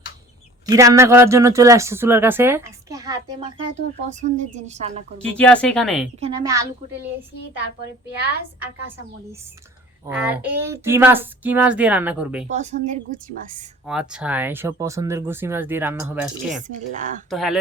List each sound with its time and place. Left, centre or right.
0.6 s speech: centre
4.1 s a woman's voice: right
5.2 s speech: centre
6.1 s speech: centre
10.1 s speech: centre
12.5 s a woman's voice: right
13.8 s speech: centre
16.6 s a woman's voice: right
17.2 s speech: centre